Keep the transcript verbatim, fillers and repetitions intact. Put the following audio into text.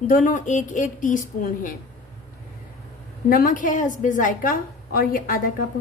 दोनों एक एक टीस्पून है। नमक है हस्ब ज़ायका और ये आधा कप।